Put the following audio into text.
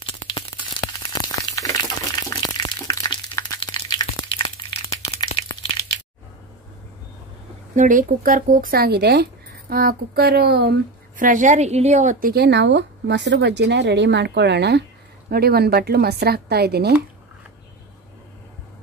ನೋಡಿ, ಕುಕ್ಕರ್ ಕೂಕ್ಸ್ ಆಗಿದೆ. Cooker pressure ಇಳಿಯೋ ಹೊತ್ತಿಗೆ ನಾವು ಮೊಸರು ಬಜ್ಜಿನ ರೆಡಿ ಮಾಡ್ಕೊಳ್ಳೋಣ. ನೋಡಿ, ಒಂದು ಬಟ್ಲು ಮೊಸರು ಹಾಕ್ತಾ ಇದ್ದೀನಿ.